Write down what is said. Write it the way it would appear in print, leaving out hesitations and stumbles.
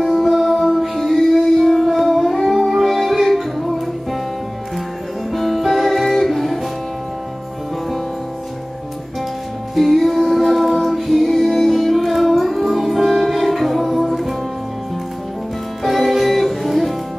Though I'm here, you know I'm already gone, baby. Even though I'm here, you know I'm already gone, baby.